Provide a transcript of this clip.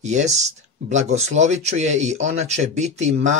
Jest, blagoslovit ću je i ona će biti